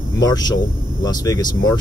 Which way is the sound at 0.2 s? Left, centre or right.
Centre.